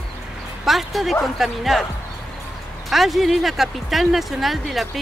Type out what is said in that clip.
Basta de contaminar. Allen es la capital nacional de la